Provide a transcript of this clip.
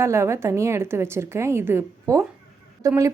மசாலாவை தனியாக எடுத்து வச்சுருக்கேன். இது இப்போது கொத்தமல்லி.